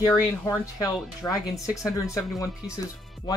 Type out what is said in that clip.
Horntail Dragon, 671 pieces,